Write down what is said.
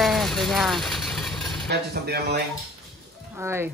Về nhà. Got you something, Emily. Ơi.